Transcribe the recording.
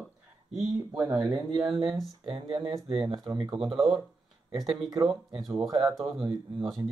Y bueno, el endianness de nuestro microcontrolador. Este micro en su hoja de datos nos indica.